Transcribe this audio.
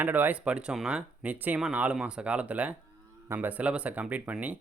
Standard wise படித்தோம்னா நிச்சயமாக 4 மாத காலத்தில் நம்ம சிலபஸை கம்ப்ளீட் பண்ணி.